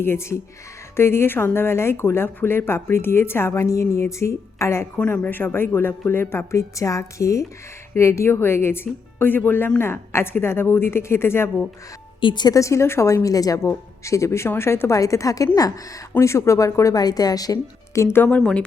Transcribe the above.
গেছি। তো এদিকে সন্ধ্যাবেলায় গোলাপ ফুলের পাপড়ি দিয়ে চা বানিয়ে নিয়েছি, আর এখন আমরা সবাই গোলাপ ফুলের পাপড়ির চা খেয়ে রেডিও হয়ে গেছি। ওই যে বললাম না, আজকে দাদা বৌদিতে খেতে যাব। ইচ্ছে তো ছিল সবাই মিলে যাব, সেজো পিসেমশাই তো বাড়িতে থাকেন না, উনি শুক্রবার করে বাড়িতে আসেন, কিন্তু আমার মণি।